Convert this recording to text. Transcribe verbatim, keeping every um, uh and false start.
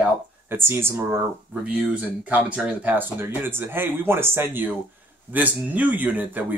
Out, had seen some of our reviews and commentary in the past on their units, that, hey, we want to send you this new unit that we